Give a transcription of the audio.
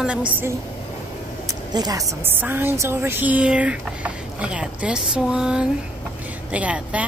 Let me see. They got some signs over here. They got this one. They got that.